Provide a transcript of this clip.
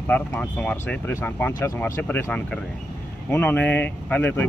5 सोमवार से परेशान, 5-6 सोमवार से परेशान कर रहे हैं। उन्होंने पहले तो।